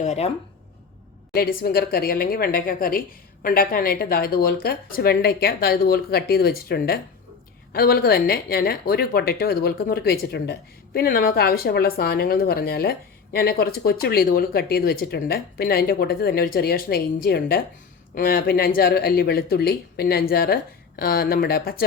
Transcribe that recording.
വരാം. Ladies finger കറി അല്ലെങ്കിൽ വെണ്ടയ്ക്ക കറി ഉണ്ടാക്കാനായിട്ട് ഇതുപോൽക്ക് വെണ്ടയ്ക്ക ഇതുപോൽക്ക് കട്ട് ചെയ്ത് വെച്ചിട്ടുണ്ട്. അതുപോലെ തന്നെ ഞാൻ ഒരു പൊട്ടറ്റോ ഇതുപോൽക്ക് നുറുക്കി വെച്ചിട്ടുണ്ട്. പിന്നെ നമുക്ക് ആവശ്യമുള്ള സാധനങ്ങൾ എന്ന് പറഞ്ഞാൽ ഞാൻ കുറച്ച് കൊച്ചുള്ളി ഇതുപോലെ കട്ട് ചെയ്ത് വെച്ചിട്ടുണ്ട്. പിന്നെ അതിന്റെ കൂട്ടത്തിൽ തന്നെ ഒരു ചെറിയ കഷ്ണം ഇഞ്ചിയുണ്ട്, പിന്നെ 5-6 അല്ലി വെളുത്തുള്ളി, പിന്നെ 5-6 നമ്മുടെ പച്ച.